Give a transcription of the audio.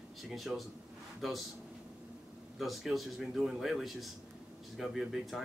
She can show those skills she's been doing lately. She's gonna be a big time.